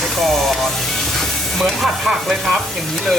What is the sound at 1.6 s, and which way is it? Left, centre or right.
Music, centre.